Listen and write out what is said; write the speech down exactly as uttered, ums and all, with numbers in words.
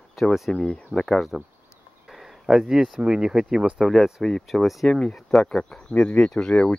пчелосемей на каждом. А здесь мы не хотим оставлять свои пчелосемьи, так как медведь уже